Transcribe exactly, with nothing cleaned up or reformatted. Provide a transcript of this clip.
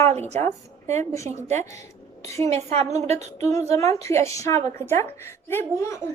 Bağlayacağız ve bu şekilde tüy, mesela bunu burada tuttuğumuz zaman tüy aşağı bakacak ve bunun.